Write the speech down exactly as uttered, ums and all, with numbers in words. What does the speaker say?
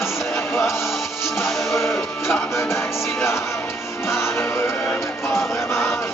Sert à quoi? Je suis malheureux comme un accident. Malheureux, mais pas vraiment.